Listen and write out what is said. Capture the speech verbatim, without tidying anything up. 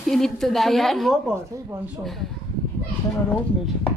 You need to It's a little dial. Robot, eh, so cannot open it.